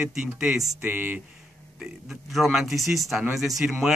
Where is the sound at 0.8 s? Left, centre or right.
Right.